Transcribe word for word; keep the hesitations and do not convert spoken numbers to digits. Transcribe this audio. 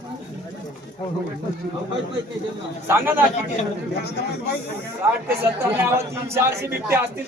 सांगा ना किती? साठ ते सत्तर नाही, अहो, तीन चारशे बिबटे असतील.